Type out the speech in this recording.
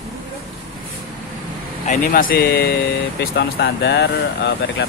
Nah, ini masih piston standar, perklep.